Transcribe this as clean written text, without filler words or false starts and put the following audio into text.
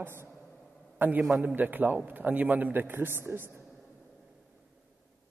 An jemandem, der glaubt, an jemandem, der Christ ist?